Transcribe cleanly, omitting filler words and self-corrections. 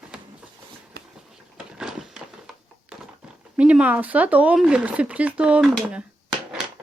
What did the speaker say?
Minnie Mouse'a doğum günü, sürpriz doğum günü.